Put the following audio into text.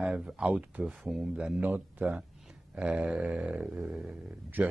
Have outperformed and not just.